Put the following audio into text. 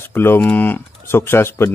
Belum sukses.